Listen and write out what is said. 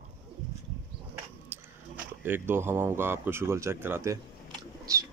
तो एक दो हवाओं का आपको शुगल चेक कराते हैं।